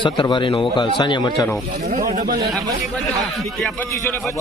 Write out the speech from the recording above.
17 વારીનો વકલ Sania મરચાનો.